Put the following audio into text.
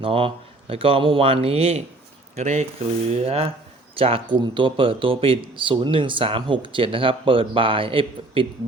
เนาะแล้วก็เมื่อวานนี้ เลขเหลือจากกลุ่มตัวเปิดตัวปิด 01367 นะครับ เปิดบ่ายเอ้ยปิด